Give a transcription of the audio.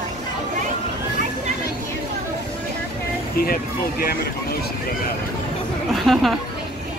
He had the full gamut of emotions on that one.